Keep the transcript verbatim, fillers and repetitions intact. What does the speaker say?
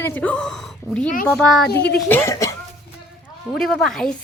উরি বাবা, দেখি দেখি, উরি বাবা, আইস।